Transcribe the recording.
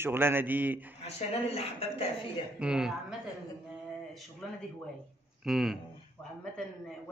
الشغلانة دي؟ عشان أنا اللي حببتها فيها. عامة الشغلانة دي هواية. وعامة.